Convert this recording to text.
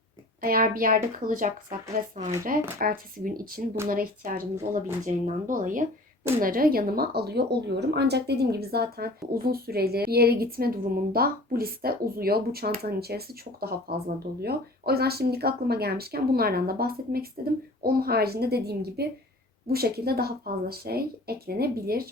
Eğer bir yerde kalacaksak vesaire ertesi gün için bunlara ihtiyacımız olabileceğinden dolayı bunları yanıma alıyor oluyorum. Ancak dediğim gibi zaten uzun süreli bir yere gitme durumunda bu liste uzuyor. Bu çantanın içerisi çok daha fazla doluyor. O yüzden şimdilik aklıma gelmişken bunlardan da bahsetmek istedim. Onun haricinde dediğim gibi bu şekilde daha fazla şey eklenebilir.